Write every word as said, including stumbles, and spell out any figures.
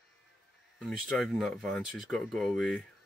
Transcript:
And he's driving that van, so he's got to go away.